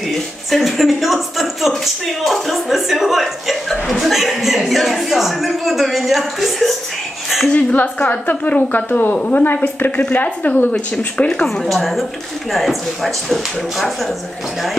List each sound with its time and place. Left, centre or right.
0.1 s a woman's voice: centre
7.7 s a woman's voice: left
11.6 s speech: centre